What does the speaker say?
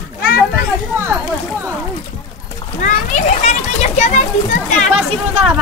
Mamma, io devo andare con gli occhi aperti sotto. È quasi pronta la.